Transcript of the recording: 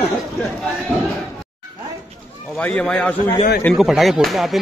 और भाई हमारे आंसू भैया, इनको पटाखे फोड़ने आते।